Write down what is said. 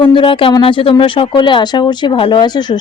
বন্ধুরা, কেমন আছো তোমরা সকলে? আশা করছি ভালো আছো, সুস্থ।